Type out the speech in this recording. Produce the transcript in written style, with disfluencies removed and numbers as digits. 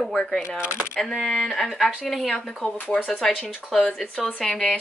Work right now, and then I'm actually gonna hang out with Nicole before, so that's why I changed clothes. It's still the same day.